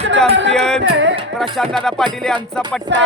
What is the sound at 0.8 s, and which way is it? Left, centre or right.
Speech, right.